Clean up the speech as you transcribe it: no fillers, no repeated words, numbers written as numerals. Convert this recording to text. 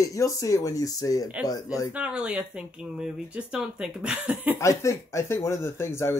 You'll see it when you see it, but like, it's not really a thinking movie. Just don't think about it. I think one of the things I